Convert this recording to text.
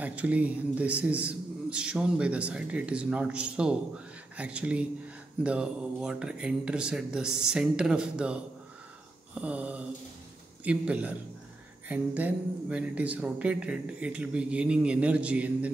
Actually, this is shown by the side. It is not so. Actually, the water enters at the center of the impeller, and then when it is rotated, it will be gaining energy, and then